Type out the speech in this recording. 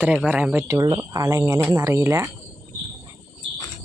ഇത്രേ പറയാൻ പറ്റുള്ളൂ. ആളെങ്ങനെയെന്നറിയില്ല.